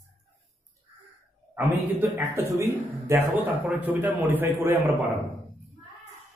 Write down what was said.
আমি কিন্তু একটা ছবি দেখাবো, তারপরে ছবিটা মডিফাই করে আমরা বানাবো।